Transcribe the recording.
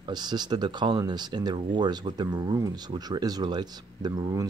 Assisted the colonists in their wars with the Maroons, which were Israelites. The Maroons